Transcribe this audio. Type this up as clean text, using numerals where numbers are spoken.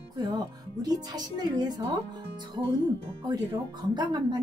고요. 우리 자신을 위해서 좋은 먹거리로 건강함만.